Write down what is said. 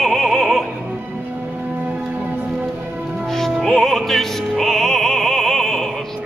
Что ты скажешь?